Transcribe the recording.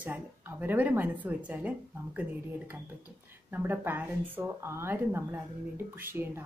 അവരവർ മനസ്സ് വെച്ചാൽ നമുക്ക് നേടിയെടുക്കാൻ പറ്റും. നമ്മുടെ പാരൻസോ ആരും നമ്മളെ അതിനു വേണ്ടി പുഷ് ചെയ്യേണ്ട.